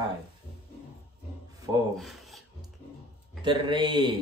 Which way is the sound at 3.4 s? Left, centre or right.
Centre.